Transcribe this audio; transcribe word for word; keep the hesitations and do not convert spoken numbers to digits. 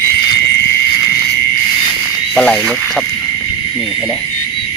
ปลาไหลเล็กครับ นี่เห็นไหม